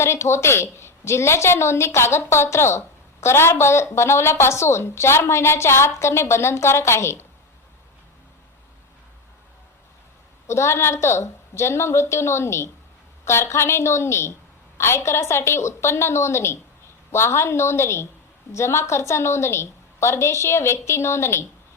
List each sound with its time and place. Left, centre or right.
0.0 s a woman's voice: left
10.4 s a woman's voice: left